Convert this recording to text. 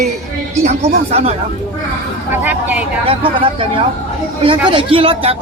อีหยังของวงสาวหน่อยครับ ประทับใจครับ แกความประทับใจเหนียวอีหยังก็ได้ขี่รถจาก